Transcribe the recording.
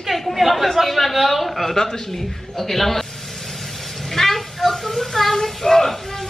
Kijk, kom je handen wassen? Maar wel. Oh, dat is lief. Oké, laat maar. Maar is ook op mijn kamer.